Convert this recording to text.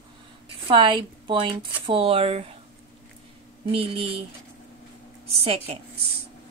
5.4 milliseconds.